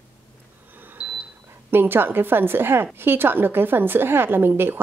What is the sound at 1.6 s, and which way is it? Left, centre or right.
A woman's voice, right.